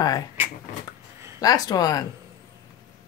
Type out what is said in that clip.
Last one.